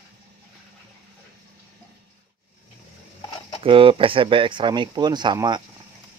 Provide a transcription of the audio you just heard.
Ke PCB Extra Mic pun sama.